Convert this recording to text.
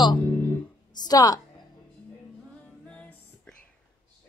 Stop.